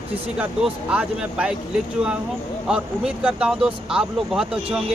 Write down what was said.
CC का दोस्त आज मैं बाइक ले चुका हूँ और उम्मीद करता हूँ दोस्त आप लोग बहुत अच्छे होंगे।